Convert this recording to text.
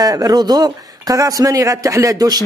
ruḍu, qa ɣas mani ɣa traḥ la douche.